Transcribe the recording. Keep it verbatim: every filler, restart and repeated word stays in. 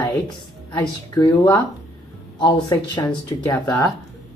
Legs, I screw up all sections together.